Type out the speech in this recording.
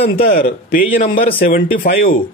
नंतर page number 75.